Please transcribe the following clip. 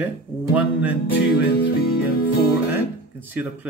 Okay, 1 and 2 and 3 and 4 and you can see it up close.